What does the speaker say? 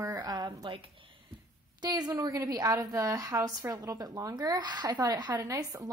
Like days when we're going to be out of the house for a little bit longer. I thought it had a nice